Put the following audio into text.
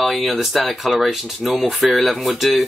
You know, the standard coloration to normal Fear 11 would do.